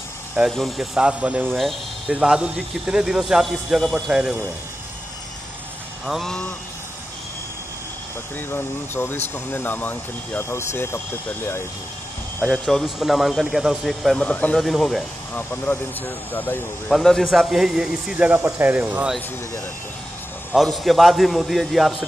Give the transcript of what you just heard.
जो उनके साथ बने हुए हैं। तेज बहादुर जी, कितने दिनों से आप इस जगह पर ठहरे हुए हैं? हम तकरीबन 24 को हमने नामांकन किया था, उससे एक हफ्ते पहले आए थे। अच्छा, 24 को नामांकन किया था, उससे एक मतलब 15 दिन हो गए। हाँ, 15 दिन से ज़्यादा ही हो गए। 15 दिन से आप यही इसी जगह पर ठहरे हुए हैं? हाँ, इसी जगह रहते हैं। और उसके बाद ही मोदी जी आपसे।